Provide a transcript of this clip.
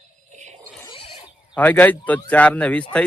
Hi guys, તો 4:20 થઈ.